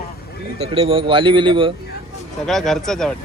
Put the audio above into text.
आणि तकडे बघ, वाली बिली बघ. सगळा घरचाच वाटतं.